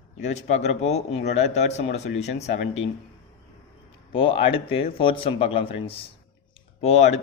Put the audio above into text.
இதை வச்சு பார்க்குறப்போ உங்களோட தேர்ட் சம்மோட சொல்யூஷன் 17. இப்போது அடுத்து ஃபோர்த் சம் பார்க்கலாம் ஃப்ரெண்ட்ஸ். இப்போது அடுத்து.